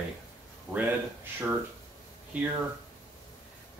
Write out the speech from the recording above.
A red shirt here.